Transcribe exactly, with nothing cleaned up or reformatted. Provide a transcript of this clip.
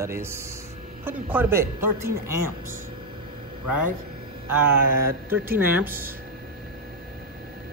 That is putting quite a bit, thirteen amps, right? Uh, thirteen amps.